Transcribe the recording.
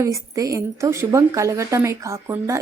ఇస్తే ఎంతో శుభం కలగటమే కాకుండా.